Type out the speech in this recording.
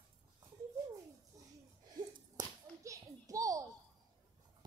What are you doing? I'm getting ball.